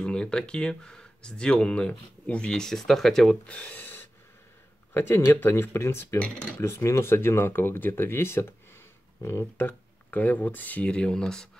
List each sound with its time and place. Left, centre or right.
0.0 s speech: centre
3.4 s speech: left
4.9 s speech: left
6.1 s speech: left
6.6 s speech: left
9.7 s speech: left
10.9 s speech: centre